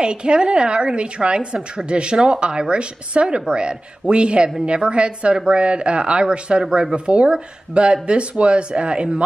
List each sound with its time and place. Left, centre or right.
0.0 s a woman's voice: right